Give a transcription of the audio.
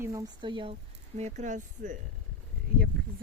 Сіном стояв. Ми якраз як.